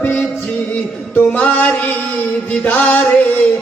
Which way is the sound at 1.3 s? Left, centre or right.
Left.